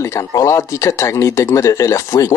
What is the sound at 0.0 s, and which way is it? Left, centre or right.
Speech, left.